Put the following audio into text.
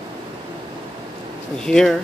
And here